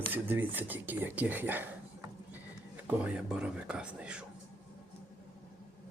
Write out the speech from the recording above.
Дивіться тільки, якого я боровика знайшов.